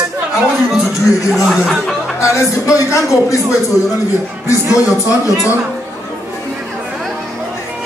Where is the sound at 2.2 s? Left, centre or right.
Left.